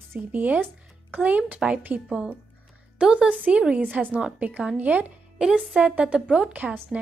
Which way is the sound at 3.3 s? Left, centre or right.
Right.